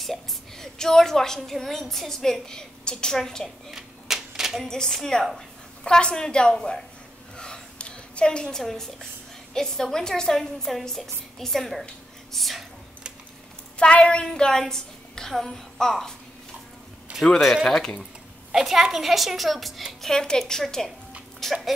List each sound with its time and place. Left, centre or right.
0.0 s a woman's voice: centre
3.7 s typewriter: centre
4.6 s a woman's voice: centre
7.3 s a sound: centre
9.5 s a woman's voice: centre
13.7 s a woman's voice: left
17.6 s a woman's voice: centre
18.5 s a woman's voice: centre